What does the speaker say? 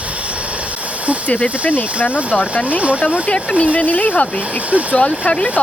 খুব চেপে চেপে নেকড়ানোর দরকার নেই, মোটামুটি একটা নিংড়ে নিলেই হবে। একটু জল থাকলে।